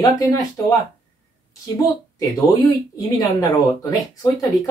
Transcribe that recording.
苦手な人は、規模ってどういう意味なんだろうとね、そういった理解。